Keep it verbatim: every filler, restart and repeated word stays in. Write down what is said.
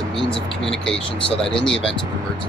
Means of communication so that in the event of an emergency,